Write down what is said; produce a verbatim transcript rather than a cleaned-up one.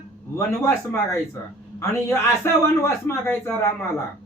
वनवास मागायचा आणि असा वनवास मागायचा रामाला.